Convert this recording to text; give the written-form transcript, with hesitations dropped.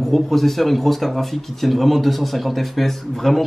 Gros processeur, une grosse carte graphique qui tienne vraiment 250 FPS, vraiment.